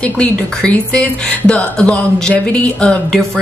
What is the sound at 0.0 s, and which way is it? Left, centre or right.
Speech, centre.